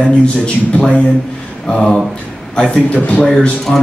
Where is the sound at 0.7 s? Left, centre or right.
Left.